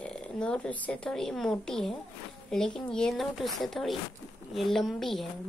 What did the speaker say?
Note उससे थोड़ी मोटी है, लेकिन ये नोट उससे थोड़ी ये लंबी है।